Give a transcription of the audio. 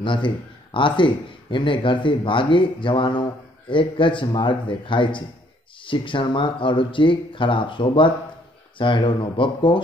નથી. આથી એમને ઘરથી ભાગી જવાનો એક જ માર્ગ દેખાય છે. શિક્ષણમાં અરુચિ, ખરાબ સોબત, શહેરોનો ભપકો.